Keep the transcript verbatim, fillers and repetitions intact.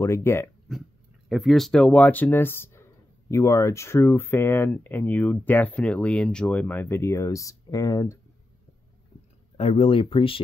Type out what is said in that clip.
To get. If you're still watching this, you are a true fan and you definitely enjoy my videos, and I really appreciate